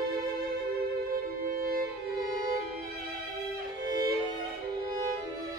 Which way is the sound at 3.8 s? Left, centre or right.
Centre.